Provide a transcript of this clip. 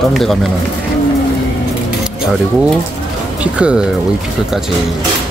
다른 데 가면은. 자, 그리고 피클, 오이 피클까지.